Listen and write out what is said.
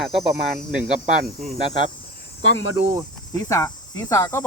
ก็ประมาณ1กำปั้นนะครับ กล้องมาดูศีรษะศีรษะก็